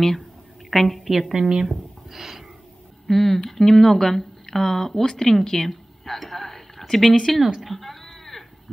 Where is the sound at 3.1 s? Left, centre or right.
Centre.